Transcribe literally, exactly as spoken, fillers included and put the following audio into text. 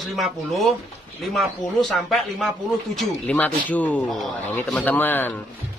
lima puluh, lima puluh sampai lima puluh tujuh. lima puluh tujuh. Nah, ini teman-teman.